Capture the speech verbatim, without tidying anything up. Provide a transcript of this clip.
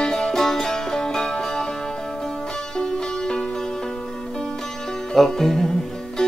Up in.